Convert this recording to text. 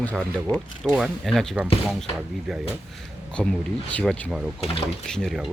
공사 안 되고 또한 연약지반 보강공사가 미비하여 건물이 지반침하로 건물이 균열이 하고.